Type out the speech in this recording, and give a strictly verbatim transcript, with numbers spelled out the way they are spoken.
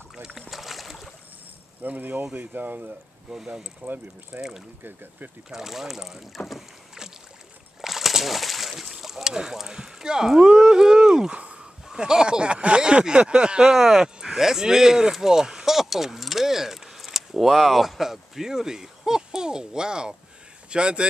Like, remember the old days down the, going down to Columbia for salmon? These guys got fifty pound line on. Oh my, oh my God! Woohoo! Oh, baby! That's beautiful. Me. Oh man! Wow! What a beauty! Oh wow! Sean,